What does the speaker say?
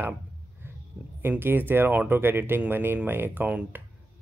App in case they are auto crediting money in my account.